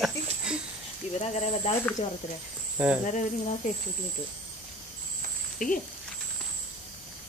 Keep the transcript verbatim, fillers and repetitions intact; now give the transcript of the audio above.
ഇവരങ്ങനെ വല്ലാതെ പിടിച്ച് പറയത്തില്ലേ. അന്നേരം ഇവരിങ്ങനെ ഫേസ്ബുക്കിലിട്ടു.